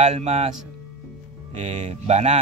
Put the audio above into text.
Palmas, bananos.